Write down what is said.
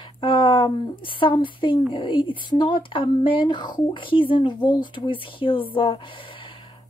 Something, it's not a man who he's involved with his.